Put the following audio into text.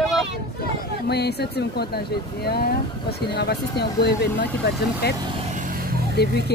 Mwen santi m kontan jodi a, paske nou ap asiste yon gwo evènman ki pa t janm fèt depi ke.